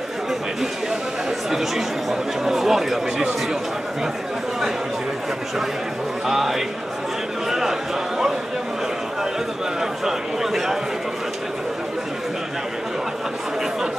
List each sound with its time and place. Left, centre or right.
2.0 s speech: centre
6.2 s a man's voice: centre
9.8 s a sound: centre